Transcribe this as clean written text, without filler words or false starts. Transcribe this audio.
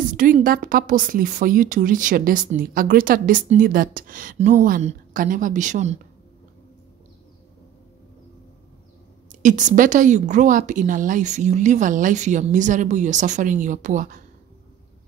Is doing that purposely for you to reach your destiny, a greater destiny that no one can ever be shown. It's better you grow up in a life, you live a life, you are miserable, you are suffering, you are poor.